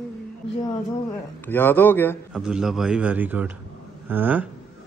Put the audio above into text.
याद हो गया। याद हो गया अब्दुल्ला भाई, वेरी गुड। हाँ।